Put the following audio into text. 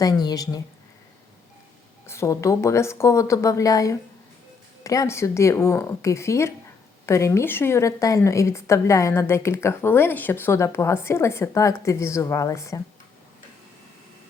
Та ніжні. Соду обов'язково додаю. Прямо сюди у кефір перемішую ретельно і відставляю на декілька хвилин, щоб сода погасилася та активізувалася.